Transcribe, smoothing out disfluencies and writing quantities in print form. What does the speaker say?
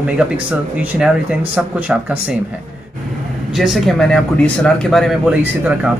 Megapixel, each and everything सब कुछ आपका सेम है। जैसे कि मैंने आपको DSLR के बारे में बोला, इसी तरह का।